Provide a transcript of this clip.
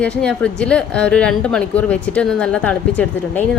ശേഷം ഞാൻ ഫ്രിഡ്ജിൽ ഒരു 2 മണിക്കൂർ വെച്ചിട്ട് ഒന്ന് നല്ല തണുപ്പിച്ചെടുത്തിട്ടുണ്ട്. ഇനി